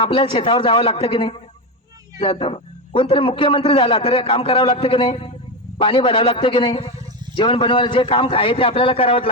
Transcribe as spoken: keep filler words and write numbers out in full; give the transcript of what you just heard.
आपल्याला शेतावर जावं लागतं की नाही? जातं. कोणतरी मुख्यमंत्री झाला तर काम करावं लागतं की नाही? पाणी भरावं लागतं की नाही? जेवण बनवायला, जे काम आहे ते आपल्याला करावंच.